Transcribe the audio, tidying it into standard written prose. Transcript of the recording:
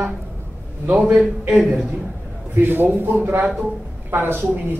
Nobel Energy firmó un contrato para suministrar.